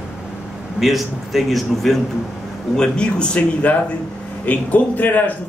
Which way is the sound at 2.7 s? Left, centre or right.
Centre.